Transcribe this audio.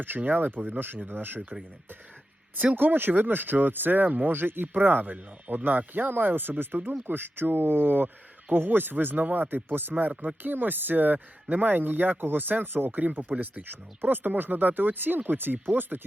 Вчиняли по відношенню до нашої країни. Цілком очевидно, що це може і правильно. Однак я маю особисту думку, що когось визнавати посмертно кимось немає ніякого сенсу, окрім популістичного. Просто можна дати оцінку цій постаті.